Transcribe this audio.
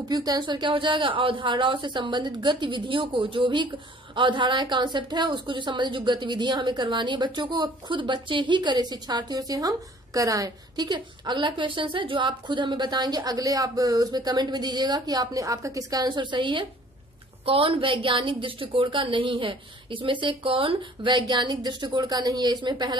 उपयुक्त आंसर क्या हो जाएगा? अवधारणाओं से संबंधित गतिविधियों को, जो भी अवधारणाएं कॉन्सेप्ट है उसको जो संबंधित जो गतिविधियां हमें करवानी है बच्चों को, खुद बच्चे ही करें, शिक्षार्थियों से हम कराएं। ठीक है, अगला क्वेश्चन है जो आप खुद हमें बताएंगे, अगले आप उसमें कमेंट में दीजिएगा कि आपने आपका किसका आंसर सही है। कौन वैज्ञानिक दृष्टिकोण का नहीं है? इसमें से कौन वैज्ञानिक दृष्टिकोण का नहीं है? इसमें पहला